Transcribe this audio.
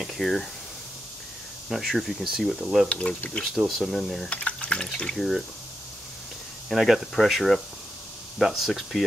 Here. I'm not sure if you can see what the level is, but there's still some in there. You can actually hear it. And I got the pressure up about 6